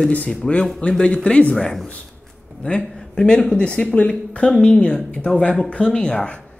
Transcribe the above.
Discípulo? Eu lembrei de três verbos, né? Primeiro que o discípulo ele caminha, então o verbo caminhar.